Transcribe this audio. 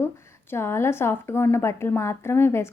చాలా సాఫ్ట్గా ఉన్న బట్టలు మాత్రమే.